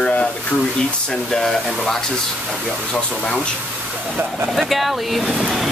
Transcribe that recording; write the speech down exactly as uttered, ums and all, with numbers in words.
Uh, the crew eats and, uh, and relaxes. Uh, there's also a lounge. The galley.